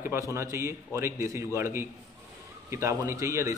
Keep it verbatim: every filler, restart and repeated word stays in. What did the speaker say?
आपके पास होना चाहिए और एक देसी जुगाड़ की किताब होनी चाहिए या देसी।